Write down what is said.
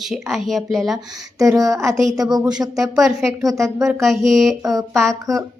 आहे आपल्याला. तर आता इथं बघू शकता, परफेक्ट होतात बरं का हे पाक.